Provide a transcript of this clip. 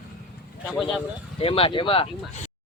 ક્યાં પહોંચ્યા આપણે? ઢેમા ઢેમા.